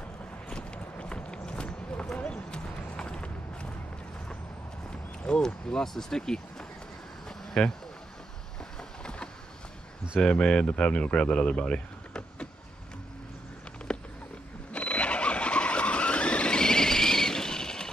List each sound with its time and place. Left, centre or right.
0.5 s run: left
5.4 s speech: centre
7.2 s a sound: centre
8.7 s vehicle: left
10.4 s speech: left
13.9 s a sound: left
14.7 s vehicle: left; by 17.8 s centre